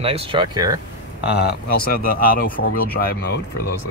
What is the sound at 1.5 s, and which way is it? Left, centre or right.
Speech, left.